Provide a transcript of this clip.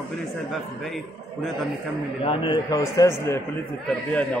ربنا يسهل بقى في الباقي ونقدر نكمل. يعني كأستاذ لكلية التربية.